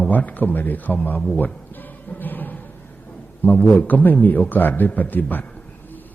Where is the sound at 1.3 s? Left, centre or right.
Left.